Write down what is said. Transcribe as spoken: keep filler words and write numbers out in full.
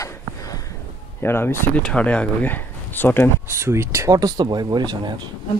यार, हामी सिधै ठाडै आएको क्या। Short and sweet. Cutters त भयो भरि छन् यार।